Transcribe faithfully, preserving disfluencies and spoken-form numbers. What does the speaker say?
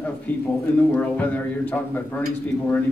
Of people in the world, whether you're talking about Bernie's people or any.